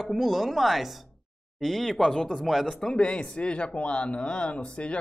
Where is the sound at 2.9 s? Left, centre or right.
Left.